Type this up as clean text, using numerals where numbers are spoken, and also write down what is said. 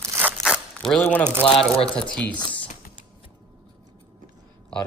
Really want a Vlad or a Tatis.